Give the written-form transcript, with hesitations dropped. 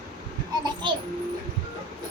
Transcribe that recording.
দেখাই।